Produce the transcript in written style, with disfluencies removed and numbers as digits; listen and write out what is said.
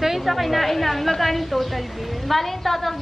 So, yung sa kinain namin, magkano yung total bill? Bali, yung total